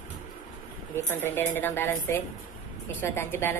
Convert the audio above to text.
தீபன் ரெண்டே ரெண்டு தான் பேலன்ஸு. விஸ்வத் 5 பேலன்ஸ்.